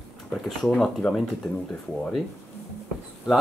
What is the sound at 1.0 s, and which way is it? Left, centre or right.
Speech, left.